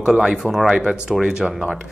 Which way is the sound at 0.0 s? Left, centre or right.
Centre.